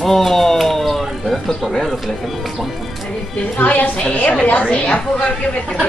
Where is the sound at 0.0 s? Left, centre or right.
Centre.